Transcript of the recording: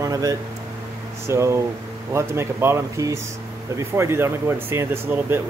Front of it. So we'll have to make a bottom piece. But before I do that, I'm gonna go ahead and sand this a little bit.